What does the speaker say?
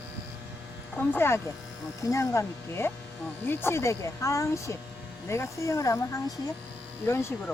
섬세하게, 균형감 있게, 일치되게 항시 내가 스윙을 하면 항시 이런 식으로.